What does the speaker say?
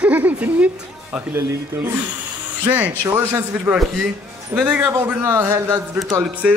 Infinito. Aquele ali, ele tem um... Gente, eu vou deixar esse vídeo por aqui. Eu tentei gravar um vídeo na realidade virtual ali pra vocês.